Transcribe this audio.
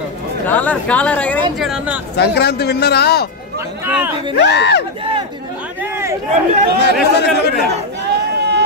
Caller caller ఎగరించాడు అన్న. సంక్రాంతి విన్నరా?